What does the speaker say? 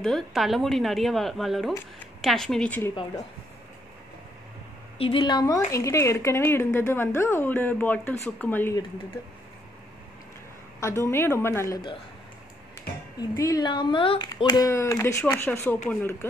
தலைமுடி நிறைய வளரும். Kashmiri chilli powder. இது இல்லாமல் என்கிட்ட ஏற்கனவே இருந்தது வந்து ஒரு பாட்டில் சுக்கு மல்லி இருந்தது, அதுவுமே ரொம்ப நல்லது. இது இல்லாமல் ஒரு dish washer soap ஒன்று இருக்குது.